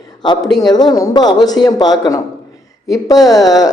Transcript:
அப்படிங்கிறத ரொம்ப அவசியம் பார்க்கணும். இப்போ.